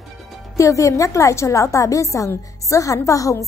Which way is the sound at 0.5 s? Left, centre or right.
Left.